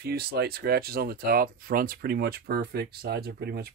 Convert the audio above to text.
Few slight scratches on the top. Front's pretty much perfect. Sides are pretty much